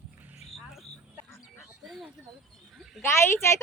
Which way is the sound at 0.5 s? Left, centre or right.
Centre.